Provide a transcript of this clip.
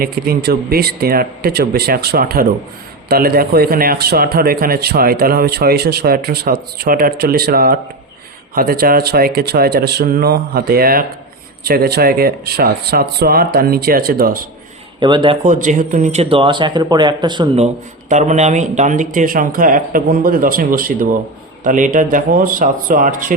1 3 24, 3 8 24, 118। তাহলে দেখো এখানে 118, এখানে 6, তাহলে হবে 600, 6 18 7, 6 48-এর 8, হাতে 4, 6 একে 6, 4 0, হাতে 1, 6 একে 6 একে 7, 708, তার নিচে আছে 10। এবার দেখো যেহেতু নিচে 10, একের পরে একটা শূন্য, তার মানে আমি ডান দিক থেকে সংখ্যা একটা গুনবো, দিয়ে দশমিক বসিয়ে দেবো। তাহলে এটা দেখো 708 ছিল।